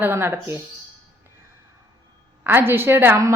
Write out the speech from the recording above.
നടത്തിയത്. ആ ജിഷയുടെ അമ്മ.